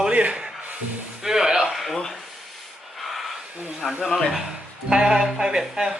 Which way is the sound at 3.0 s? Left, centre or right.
Centre.